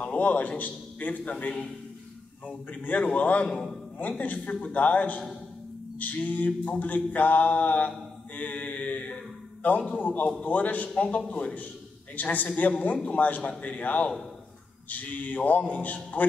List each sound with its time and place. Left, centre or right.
0.2 s music: left
1.3 s a man's voice: left
2.4 s music: left
3.0 s a man's voice: left
4.2 s music: left
8.4 s mantra: left
9.6 s a man's voice: left
9.9 s music: left
11.0 s a man's voice: left
12.2 s music: left
13.5 s a man's voice: left
14.9 s music: left